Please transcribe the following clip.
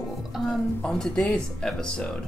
On today's episode.